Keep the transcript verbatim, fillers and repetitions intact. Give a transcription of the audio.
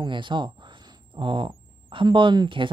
사용해서 어, 한번 계산.